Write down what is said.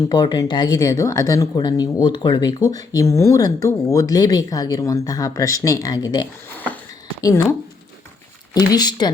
Important ಆಗಿದೆ ಅದು, ಅದನ್ನು ಕೂಡ ನೀವು ಓದ್ಕೊಳ್ಬೇಕು. ಈ ಮೂರಂತೂ ಓದಲೇಬೇಕಾಗಿರುವಂತಹ ಪ್ರಶ್ನೆ ಆಗಿದೆ. ಇನ್ನು ಇವಿಷ್ಟನ್ನು.